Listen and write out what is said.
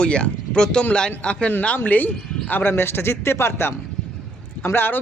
প্রথম লাইন আপে নামলেই আমরা ম্যাচটা জিততে পারতাম। আমরা আরও।